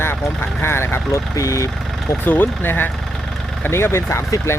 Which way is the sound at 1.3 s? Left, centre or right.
Left.